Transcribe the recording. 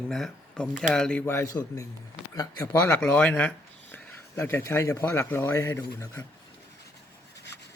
นะผมจะรีวายสูตรหนึ่ง เฉพาะหลักร้อยนะ เราจะใช้เฉพาะหลักร้อยให้ดูนะครับ